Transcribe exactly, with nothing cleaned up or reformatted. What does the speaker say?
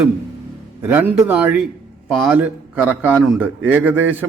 രണ്ട് നാഴി പാല് കറക്കാനുണ്ട്. ഏകദേശം.